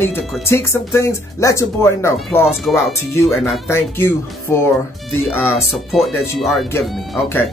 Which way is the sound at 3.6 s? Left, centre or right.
Left.